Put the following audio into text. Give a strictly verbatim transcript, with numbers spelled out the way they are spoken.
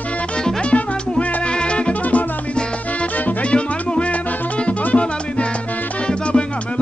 Que yo no hay mujeres que como la liniera, que yo no hay mujeres como la liniera, que saben.